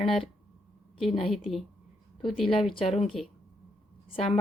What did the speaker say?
की नाही ती? तू तिला विचारून घे. सांभाळ.